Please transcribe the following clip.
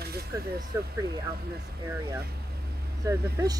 Just because it is so pretty out in this area. So the fish